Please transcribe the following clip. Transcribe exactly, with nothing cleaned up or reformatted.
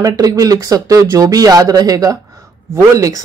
भी लिख सकते हो, जो भी याद रहेगा वो लिख।